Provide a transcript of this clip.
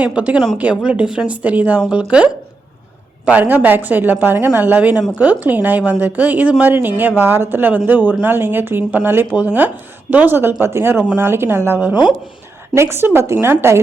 இப்போதைக்கு நமக்கு எவ்வளோ டிஃப்ரென்ஸ் தெரியுதா உங்களுக்கு? பாருங்கள், பேக் சைடில் பாருங்கள், நல்லாவே நமக்கு க்ளீனாகி வந்திருக்கு. இது மாதிரி நீங்கள் வாரத்தில் வந்து ஒரு நாள் நீங்கள் க்ளீன் பண்ணாலே போதுங்க. தோசைகள் பார்த்திங்கன்னா ரொம்ப நாளைக்கு நல்லா வரும். நெக்ஸ்ட்டு பார்த்திங்கன்னா டைல்ஸ்.